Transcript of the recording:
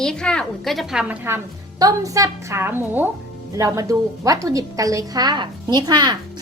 นี้ค่ะอุ๋ยก็จะพามาทำต้มแซ่บขาหมู เรามาดูวัตถุดิบกันเลยค่ะ นี่ค่ะ